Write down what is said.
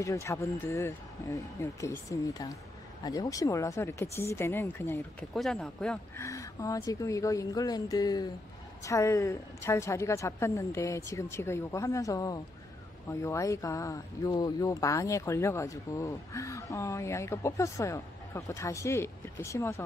잡은 듯 이렇게 있습니다. 아직 혹시 몰라서 이렇게 지지대는 그냥 이렇게 꽂아 놨고요. 지금 이거 잉글랜드 잘 자리가 잡혔는데 지금 제가 요거 하면서 요 아이가 요 망에 걸려가지고 이 아이가 뽑혔어요. 그래갖고 다시 이렇게 심어서.